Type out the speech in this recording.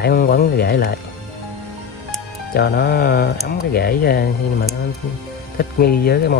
Quấn cái rễ lại cho nó ấm cái rễ khi mà nó thích nghi với cái môi.